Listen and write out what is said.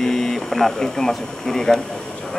Di Penatih itu masuk ke kiri kan.